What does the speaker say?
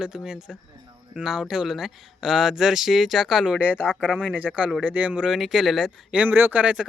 तुम्ही यांचं नाव ठेवलं नाही. जर्शीच्या कालवड्या आहेत, 11 महिन्याच्या कालवड्या आहेत, एम्ब्रिओनी केलेल्या आहेत. एम्ब्रिओ करायचं.